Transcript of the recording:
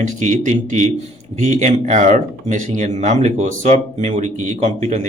কি? তিনটি ভিএমআর মেশিনের নাম লেখো। সোয়াপ মেমোরি কি? কম্পিউটার।